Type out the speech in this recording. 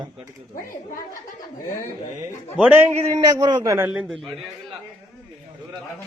ಬೋಡೆ ಹೆಂಗಿದ್ರೆ ಇನ್ಯಾಕೆ ಬರ್ಬೇಕು ನಾನು ಅಲ್ಲಿಂದ ಇಲ್ಲಿಗೆ?